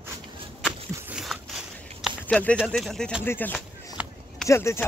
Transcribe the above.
चलते चलते चलते चलते चलते चलते।